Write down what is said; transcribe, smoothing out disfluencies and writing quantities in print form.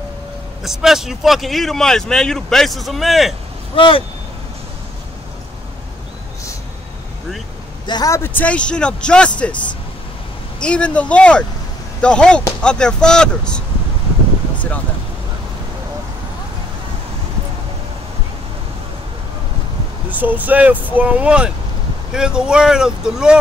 Especially you fucking Edomites, man. You the basis of man. Right. Read. The habitation of justice, even the Lord, the hope of their fathers. I'll sit on that. This is Hosea 4:1. Hear the word of the Lord.